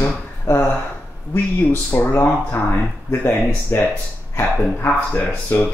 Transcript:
We used for a long time the Venice that happened after, so.